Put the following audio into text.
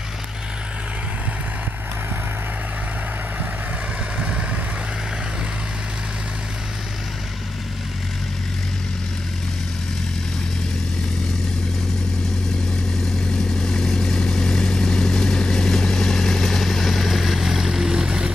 (no speech)